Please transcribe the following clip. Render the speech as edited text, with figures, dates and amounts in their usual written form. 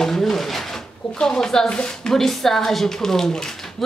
Kuko aho zaza buri saha aje kurongora.